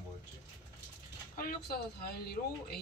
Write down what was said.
뭐였지? 8644 4115.